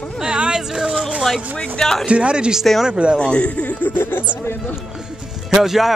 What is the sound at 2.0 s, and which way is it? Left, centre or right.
Speech, right.